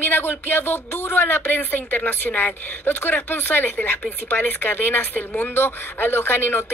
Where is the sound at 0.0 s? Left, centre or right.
Left.